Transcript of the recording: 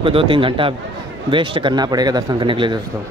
2-3 घंटा वेस्ट करना पड़ेगा दर्शन करने के लिए दोस्तों।